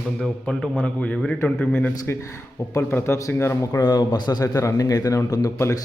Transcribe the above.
ఉంటుంది. ఉప్పల్ టు మనకు ఎవ్రీ 20 మినిట్స్కి ఉప్పల్ ప్రతాప్ సింగారం ఒక బస్సెస్ అయితే రన్నింగ్ అయితేనే ఉంటుంది. ఉప్పల్.